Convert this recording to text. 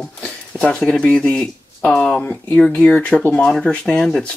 It's actually going to be the ErGear triple monitor stand. It's